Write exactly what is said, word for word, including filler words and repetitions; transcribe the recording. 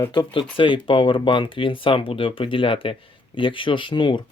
Тобто цей павербанк, він сам буде определяти, якщо шнур.